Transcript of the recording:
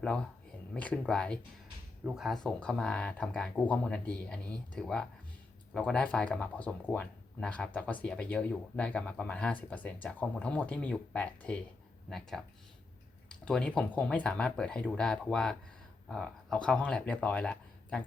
แล้วเห็นไม่ขึ้น drive ลูกค้าส่งเข้ามาทำการกู้ข้อมูลทันที อันนี้ถือว่า เราก็ได้ไฟล์กลับมาพอสมควรนะครับ แต่ก็เสียไปเยอะอยู่ ได้กลับมาประมาณ 50%จากข้อมูลทั้งหมดที่มีอยู่ 8 เทนะครับ ตัวนี้ผมคงไม่สามารถเปิดให้ดูได้ เพราะว่า เราเข้าห้องแลบเรียบร้อยแล้ว การ